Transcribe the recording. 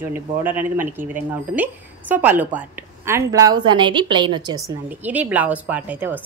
చూడండి, బోర్డర్ అనేది మనకి ఈ విధంగా ఉంటుంది. సో పళ్ళు part and blouse అనేది ప్లెయిన్ వచ్చేస్తుందండి. ఇది బ్లౌజ్ పార్ట్ అయితే వస్తుంది.